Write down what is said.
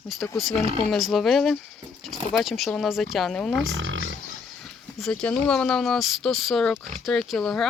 Ось таку свинку ми зловили. Зараз побачимо, що вона затягне у нас. Затягнула вона у нас 143 кг.